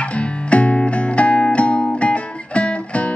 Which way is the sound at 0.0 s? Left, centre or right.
Left.